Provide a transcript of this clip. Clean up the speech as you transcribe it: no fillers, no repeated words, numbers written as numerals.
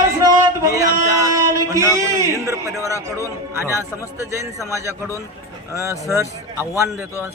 ही आमच्या मंडळाकडून, इंद्र परिवाराकडून आणि समस्त जैन समाजाकडून सहर्ष आव्हान देतो.